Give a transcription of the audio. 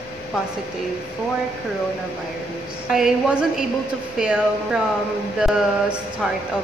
Positive for coronavirus. I wasn't able to film from the start of